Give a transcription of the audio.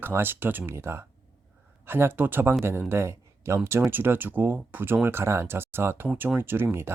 강화시켜줍니다. 한약도 처방되는데 염증을 줄여주고 부종을 가라앉혀서 통증을 줄입니다.